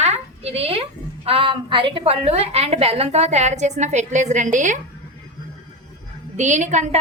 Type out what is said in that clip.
ఇది అరటి పళ్ళు అండ్ బెల్లంతో తయారు చేసిన ఫెర్టిలైజర్ అండి. దీనికంట.